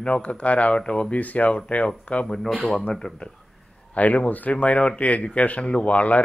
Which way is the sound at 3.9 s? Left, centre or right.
Left.